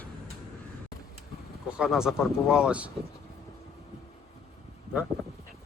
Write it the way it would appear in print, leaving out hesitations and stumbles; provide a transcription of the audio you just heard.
Кохана запаркувалась. Да?